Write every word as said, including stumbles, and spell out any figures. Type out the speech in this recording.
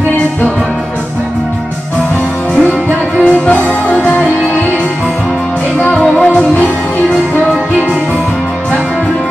けど、深くもない笑顔を見るとき。